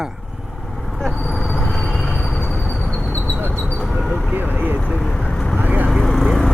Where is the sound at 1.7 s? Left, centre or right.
Centre.